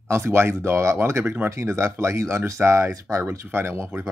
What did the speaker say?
I don't see why he's a dog. When I look at Victor Martinez, I feel like he's undersized. He probably really should be fighting at 145.